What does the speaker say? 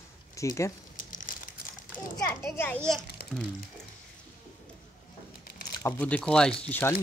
ठीक है। जाइए। अब वो देखो आज विशाल।